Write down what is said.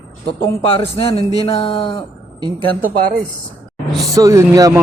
Totoong Paris na yan, hindi na Encanto Paris. So yun nga mga